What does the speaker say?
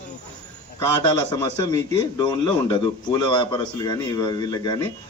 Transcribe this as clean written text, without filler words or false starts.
కాటాల సమస్య మీకు డోన్లో ఉండదు. పూల వ్యాపారస్తులు కానీ వీళ్ళకి కానీ.